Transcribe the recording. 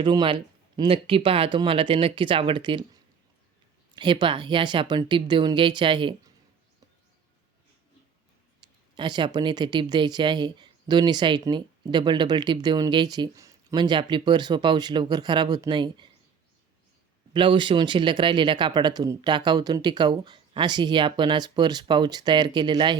रुमाल नक्की पहा, तुम्हाला ते नक्कीच आवडतील. हे पहा, हे अशा आपण टीप देऊन घ्यायची आहे. अशा आपण इथे टीप द्यायची आहे. दोन्ही साईडनी डबल डबल टीप देऊन घ्यायची, म्हणजे आपली पर्स व पाऊच लवकर खराब होत नाही. ब्लाऊज शिवून शिल्लक राहिलेल्या कापडातून टाकाऊतून टिकाऊ अशी ही आपण आज पर्स पाऊच तयार केलेला आहे.